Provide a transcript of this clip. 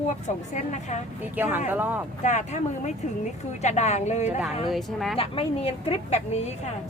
วบสองเส้นนะคะ มีเกลียวหางกระรอก จ้ะถ้ามือไม่ถึงนี่คือจะด่างเลยนะคะ จะด่างเลยใช่ไหม จะไม่เนียนกริบแบบนี้ค่ะ